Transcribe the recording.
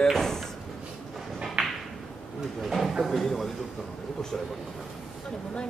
す。せっかくいいのが出とったのに落としたらよかったな。あれも前。